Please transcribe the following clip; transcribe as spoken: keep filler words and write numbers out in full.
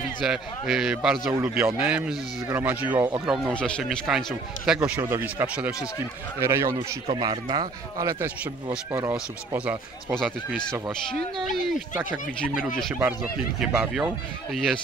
Widzę bardzo ulubionym, zgromadziło ogromną rzeszę mieszkańców tego środowiska, przede wszystkim rejonu wsi Komarna, ale też przybyło sporo osób spoza, spoza tych miejscowości. No i tak jak widzimy, ludzie się bardzo pięknie bawią. Jest